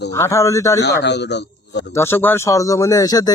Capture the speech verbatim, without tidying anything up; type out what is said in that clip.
আঠারো লিটারই পাবে। হ্যাঁ, আঠারো লিটার। দর্শক ভাই সরজমিনে এসে।